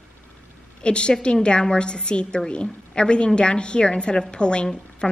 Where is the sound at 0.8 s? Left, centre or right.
Left.